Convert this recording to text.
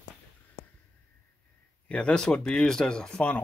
Yeah, this would be used as a funnel.